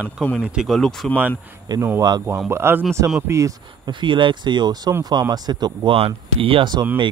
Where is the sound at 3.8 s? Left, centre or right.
Right.